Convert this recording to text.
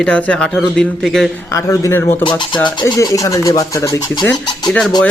এটা আছে 18 দিন থেকে 18 দিনের মতো বাচ্চা। এই যে এখানে যে বাচ্চাটা দেখতেছেন, এটার বয়স।